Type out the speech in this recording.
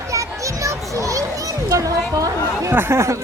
อยากกินลูกชิ้น ก็รอก่อน